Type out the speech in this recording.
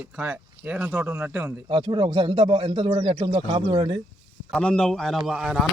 కాయ ఏరం తోట ఉన్నట్టే ఉంది. చూడండి ఒకసారి ఎంత చూడండి ఎట్లుందో కాపు చూడండి. ఆనందం ఆయన.